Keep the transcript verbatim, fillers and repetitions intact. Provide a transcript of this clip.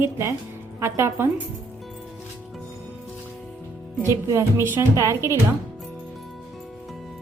घेतलं आहे. आता आपण जे मिश्रण तयार केलेलं.